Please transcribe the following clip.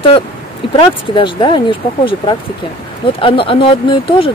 И практики даже, да, они же похожие практики. Вот оно одно и то же.